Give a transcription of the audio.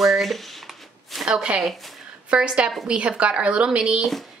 Okay, first up we have got our little mini